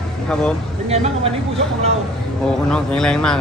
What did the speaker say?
ครับผม เป็นไงบ้างครับวันนี้คู่ชกของเรา โอ้น้องแข็งแรงมาก